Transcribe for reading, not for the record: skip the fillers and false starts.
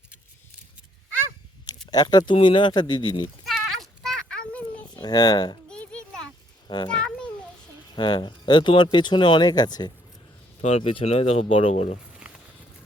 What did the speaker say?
একটা তুমি না, একটা দিদি নি। হ্যাঁ হ্যাঁ হ্যাঁ, তোমার পেছনে অনেক আছে, তোমার পেছনে ওই দেখো বড় বড়।